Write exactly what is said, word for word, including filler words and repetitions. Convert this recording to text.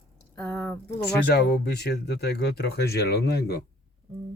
А, було важко. Przydałoby się do tego trochę zielonego. М.